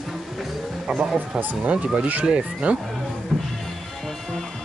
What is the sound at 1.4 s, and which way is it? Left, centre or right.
Speech, right.